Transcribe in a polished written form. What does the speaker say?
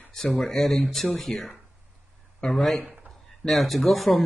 So we're adding 2 here. All right. Now to go from